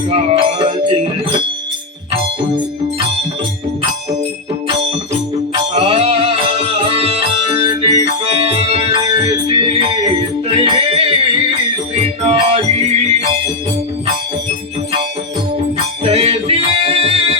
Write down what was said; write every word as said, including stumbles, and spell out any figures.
काजी आणि काजी तैसी नाही तैसी.